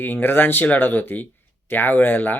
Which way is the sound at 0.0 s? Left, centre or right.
Left.